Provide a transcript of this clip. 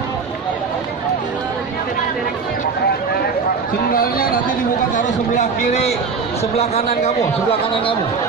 Sendalnya nanti dibuka taruh sebelah kiri, sebelah kanan kamu, sebelah kanan kamu.